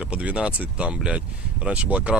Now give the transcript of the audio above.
по 12, там, блядь. Раньше была